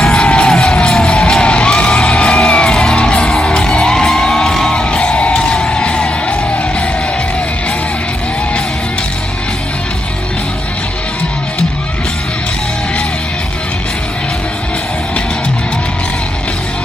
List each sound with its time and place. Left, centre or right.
0.1 s music: left